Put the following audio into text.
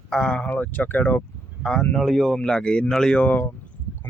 આ હળો ચકેડો, આ નળિયો એમ લાગે, એ નળિયો.